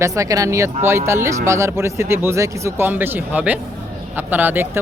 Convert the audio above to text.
বেচা কেনার নিয়ত 45, বাজার পরিস্থিতি বুঝে কিছু কম বেশি হবে। আপনারা দেখতে।